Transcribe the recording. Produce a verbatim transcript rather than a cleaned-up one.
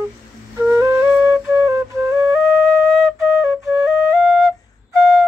(no speech)